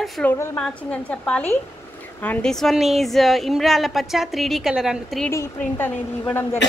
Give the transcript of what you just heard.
Floral matching అని చెప్పాలి. And this one is ఇమ్రాల పచ్చ 3D colour and 3D print అనేది ఇవ్వడం జరిగింది.